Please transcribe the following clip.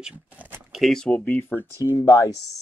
Case will be for Team by